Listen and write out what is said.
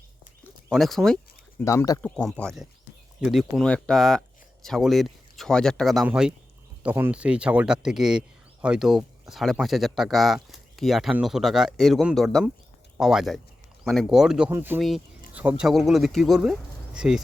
অনেক সময় দামটা একটু কম পাওয়া যায়। যদি কোনো একটা ছাগলের 6,000 টাকা দাম হয়, তখন সেই ছাগলটার থেকে হয়তো 5,500 টাকা কি 5,800 টাকা এরকম দরদাম পাওয়া যায়। মানে গড় যখন তুমি সব ছাগলগুলো বিক্রি করবে সেই।